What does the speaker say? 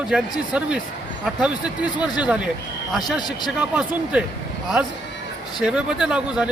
ज्यांची सर्व्हिस 28 ते 30 वर्षे झाली आहे, अशा शिक्षकापासून ते आज सेवेमध्ये लागू झाले.